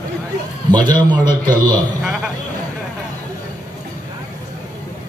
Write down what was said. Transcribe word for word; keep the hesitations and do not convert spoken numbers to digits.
ಮಜಾ ಮಾಡಕ್ಕಲ್ಲ.